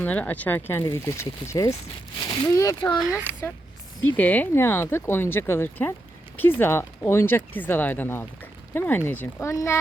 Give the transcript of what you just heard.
Bunları açarken de video çekeceğiz. Bu onu Bir de ne aldık? Oyuncak alırken pizza, oyuncak pizzalardan aldık. Değil mi anneciğim? Onlar.